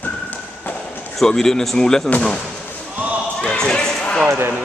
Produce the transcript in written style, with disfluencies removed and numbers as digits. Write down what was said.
So what are we doing in small lessons now? Yeah, it's Friday.